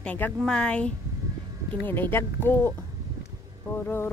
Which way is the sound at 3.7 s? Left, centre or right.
Left.